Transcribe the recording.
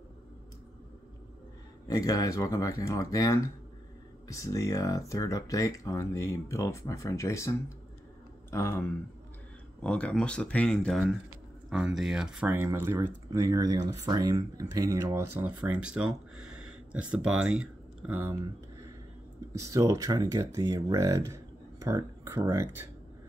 Hey guys, welcome back to Analog Dan. This is the third update on the build for my friend Jason. Well, I got most of the painting done on the frame. I leave everything on the frame and painting it while it's on the frame still. That's the body. Still trying to get the red part correct.